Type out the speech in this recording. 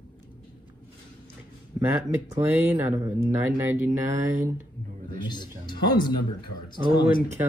Matt McLain out of 999. No relation to John. Tons of numbered cards. Owen Kelly.